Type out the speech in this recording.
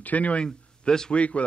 Continuing this week with